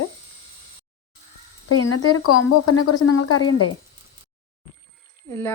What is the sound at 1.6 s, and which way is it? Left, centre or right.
Speech, left.